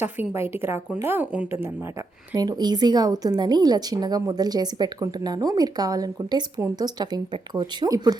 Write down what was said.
Stuffing బయటికి రాకుండా ఉంటుందన్నమాట. నేను ఈజీగా అవుతుందని ఇలా చిన్నగా ముద్దలు చేసి పెట్టుకుంటున్నాను. మీరు కావాలనుకుంటే స్పూన్తో స్టఫింగ్ పెట్టుకోవచ్చు. ఇప్పుడు.